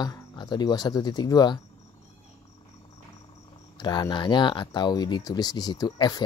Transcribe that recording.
atau di bawah 1.2. Rananya atau ditulis di situ F.